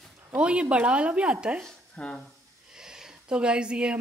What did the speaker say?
ओ ये बड़ा वाला भी आता है। हाँ। तो गाइज ये।